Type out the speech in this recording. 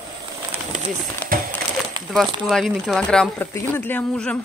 Здесь 2,5 килограмма протеина для мужа.